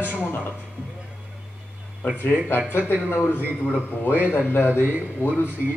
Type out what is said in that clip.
ശ്രമം നടത്തി. പക്ഷേ കക്ഷത്തിരുന്ന ഒരു സീറ്റ് കൂടെ പോയതല്ലാതെ ഒരു സീറ്റ്.